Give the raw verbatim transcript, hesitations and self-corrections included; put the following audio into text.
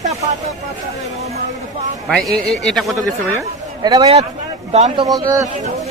ভাই, এ- এ- এটা কত গেছে ভাইয়া? এটা ভাইয়া দাম তো বলতে।